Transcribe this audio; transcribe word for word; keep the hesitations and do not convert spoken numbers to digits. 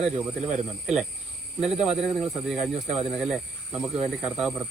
രൂപത്തിൽ വരുന്നുണ്ട്, അല്ലേ? ഇന്നലത്തെ വചനങ്ങൾ നിങ്ങൾ ശ്രദ്ധിക്കുക. കഴിഞ്ഞ ദിവസത്തെ വചനങ്ങൾ, അല്ലേ? നമുക്ക് വേണ്ടി കർത്താവ്.